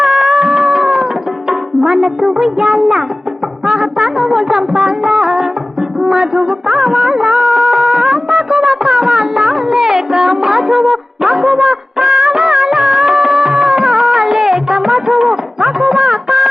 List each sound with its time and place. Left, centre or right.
0.0 s music: centre
6.0 s music of bollywood: centre